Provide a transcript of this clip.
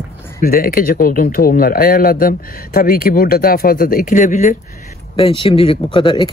Ekecek olduğum tohumlar ayarladım. Tabii ki burada daha fazla da ekilebilir. Ben şimdilik bu kadar.